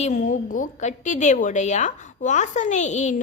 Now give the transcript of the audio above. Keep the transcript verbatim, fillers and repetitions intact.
ಮೂಗು ಕಟ್ಟಿದೆ ಒಡೆಯ, ವಾಸನೆ ಏನು?